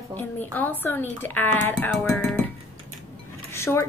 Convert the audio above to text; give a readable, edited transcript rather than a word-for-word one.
And we also need to add our short